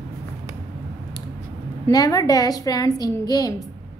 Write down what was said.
Never dash friends in games.